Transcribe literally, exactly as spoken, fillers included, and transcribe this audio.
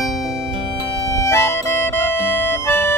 (no speech)